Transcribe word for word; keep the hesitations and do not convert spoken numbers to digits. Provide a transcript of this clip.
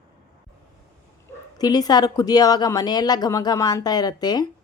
ತಿಳಿಸಾರು ಕುದಿಯೋವಾಗ ಮನೆಯೆಲ್ಲ ಘಮ ಘಮ ಅಂತ ಇರುತ್ತೆ.